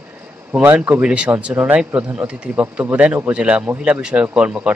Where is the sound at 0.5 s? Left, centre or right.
Right.